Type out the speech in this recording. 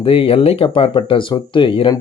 எல்லைக்கு அப்பாற்பட்ட சொத்து 2.